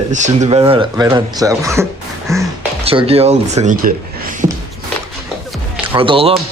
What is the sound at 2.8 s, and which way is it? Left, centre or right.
Speech, centre.